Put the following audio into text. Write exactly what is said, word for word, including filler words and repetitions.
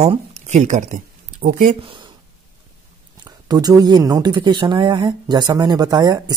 Form fill कर दें। Okay, तो जो ये नोटिफिकेशन आया है, जैसा मैंने बताया।